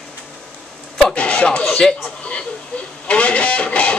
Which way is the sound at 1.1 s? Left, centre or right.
Left.